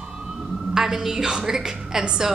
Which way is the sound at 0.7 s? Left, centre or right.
Centre.